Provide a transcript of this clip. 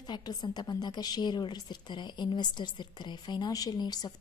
Factors ಅಂತ ಬಂದಾಗ share holders ಇರ್ತಾರೆ, ಇನ್ವೆಸ್ಟರ್ಸ್ ಇರ್ತಾರೆ, financial needs of.